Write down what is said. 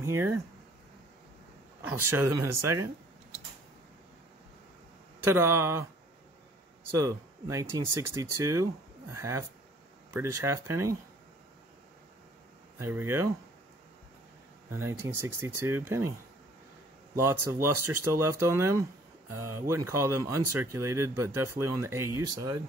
Here. I'll show them in a second. Ta-da! So, 1962, a half British halfpenny. There we go. A 1962 penny. Lots of luster still left on them. I wouldn't call them uncirculated, but definitely on the AU side.